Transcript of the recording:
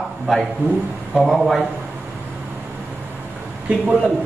By 2 comma y, ঠিক বললাম?